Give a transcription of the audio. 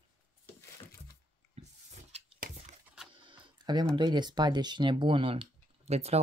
Avem un 2 de spade și nebunul. Veți lua